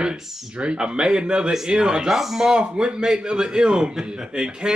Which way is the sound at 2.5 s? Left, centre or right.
Right.